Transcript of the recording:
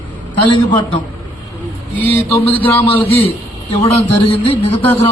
కళింగపట్నం, ఈ 9 గ్రామాలకి ఇవ్వడం జరిగింది. మిగతా